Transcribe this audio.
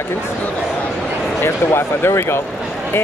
If the Wi-Fi, there we go.